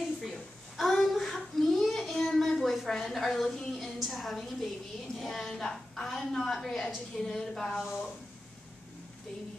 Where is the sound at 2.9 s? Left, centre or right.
Centre.